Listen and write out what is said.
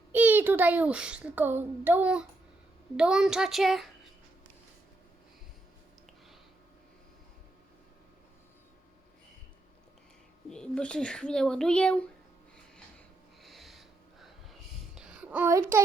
I tutaj już tylko dołączacie. Bo się chwilę ładuję. O, i tutaj.